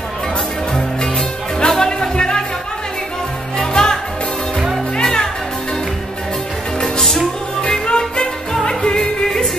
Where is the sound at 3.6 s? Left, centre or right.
Left.